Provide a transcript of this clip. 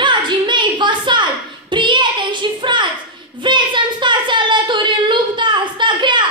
Dragii mei vasali, prieteni și frați, vreți să-mi stați alături în lupta asta grea?